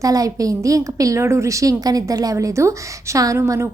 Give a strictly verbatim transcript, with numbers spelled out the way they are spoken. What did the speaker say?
అయిపోయింది. ఇంకా పిల్లోడు రిషి ఇంకా నిద్ర లేవలేదు. షాను మను.